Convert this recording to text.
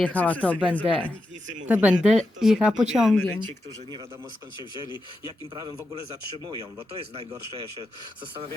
Jechała, to będę jechała pociągiem. Emeryci, którzy nie wiadomo skąd się wzięli, jakim prawem w ogóle zatrzymują, bo to jest najgorsze. Ja się zastanawiam.